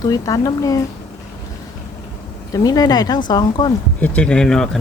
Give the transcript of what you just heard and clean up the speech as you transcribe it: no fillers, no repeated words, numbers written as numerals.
ตุ้ยตัดนำแหน่ จะมีรายได้ทั้งสองคน เฮ็ดจั่งใดเนาะ